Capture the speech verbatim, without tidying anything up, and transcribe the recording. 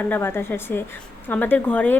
ঠান্ডা বাতাস আসে। আমাদের ঘরে।